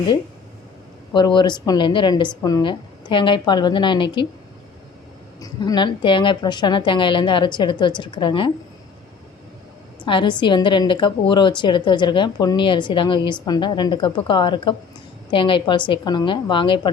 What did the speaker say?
வந்து ஒரு ஸ்பூன்லேருந்து 2 ஸ்பூனுங்க. தேங்காய் பால் வந்து நான் இன்றைக்கி தேங்காய் ஃப்ரெஷ்ஷான தேங்காயிலேருந்து அரைச்சி எடுத்து வச்சுருக்குறேங்க. அரிசி வந்து 2 கப் ஊற வச்சு எடுத்து வச்சுருக்கேன். பொன்னி அரிசி தாங்க யூஸ் பண்ணுறேன். 2 கப்புக்கு 6 கப் தேங்காய் பால் சேர்க்கணுங்க. வாங்க இப்போ.